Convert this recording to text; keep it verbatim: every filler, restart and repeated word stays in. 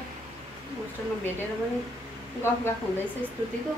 होस्टेलमा भेटेर पनि गफ गफ हुँदैछ स्तुतिको।